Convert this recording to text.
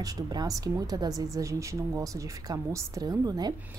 Do braço, que muitas das vezes a gente não gosta de ficar mostrando, né?